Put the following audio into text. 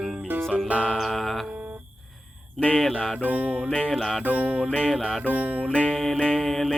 มีซอลลา เลลาโดเลลาโดเลลาโดเลเลเล